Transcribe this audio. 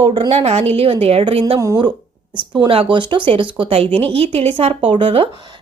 ಪೌಡ್ರನ್ನ ನಾನಿಲ್ಲಿ ಒಂದು 2ರಿಂದ 3 ಸ್ಪೂನ್ ಆಗುವಷ್ಟು ಸೇರಿಸ್ಕೋತಾ ಇದ್ದೀನಿ. ಈ ತಿಳಿಸಾರು ಪೌಡರು.